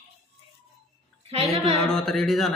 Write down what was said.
खायला. एक लाडू आता रेडी झाला.